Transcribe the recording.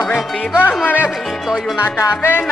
Vestidos nuevecitos y una cadena.